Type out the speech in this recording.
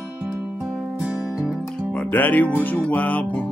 My daddy was a wild one.